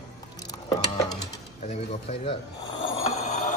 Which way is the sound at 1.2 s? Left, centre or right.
Left.